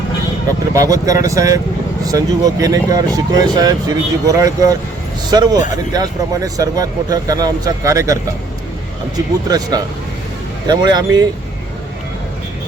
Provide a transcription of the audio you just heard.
Doctor Bhagwat Karad साहेब, संजीव केनेकर, शितोळे साहेब, शिरीषजी बोराळकर सर्व आणि त्याचप्रमाणे सर्वात मोठं त्यांना आमचा कार्यकर्ता, आमची बूथ रचना. त्यामुळे आम्ही.